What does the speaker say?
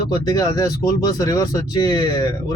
కొద్దిగా అదే school bus reverse వచ్చి.